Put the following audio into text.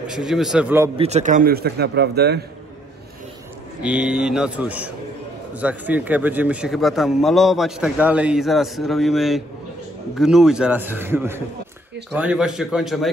Siedzimy sobie w lobby, czekamy już tak naprawdę. I no cóż, za chwilkę będziemy się chyba tam malować i tak dalej i zaraz robimy gnój, zaraz robimy. Kochani, właśnie kończę.